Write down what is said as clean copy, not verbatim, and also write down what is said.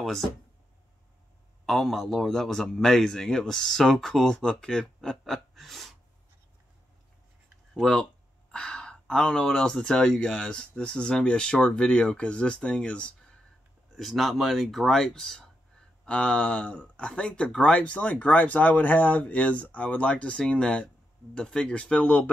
Was, oh my lord, that was amazing. It was so cool looking. Well, I don't know what else to tell you guys. This is going to be a short video because this thing is, there's not many gripes. I think the only gripes I would have is I would like to see that the figures fit a little